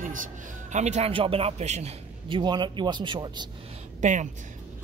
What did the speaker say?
How many times y'all been out fishing? You want some shorts? Bam.